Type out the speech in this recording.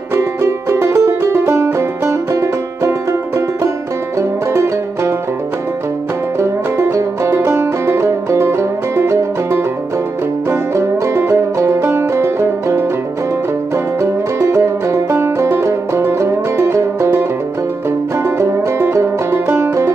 (no speech)